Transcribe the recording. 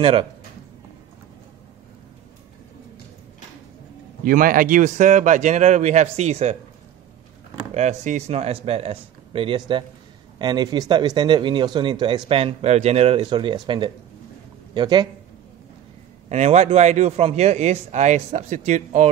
General. You might argue, sir, but general we have C, sir. Well, C is not as bad as radius there. And if you start with standard, we also need to expand. Well, general is already expanded. You okay? And then what do I do from here is I substitute all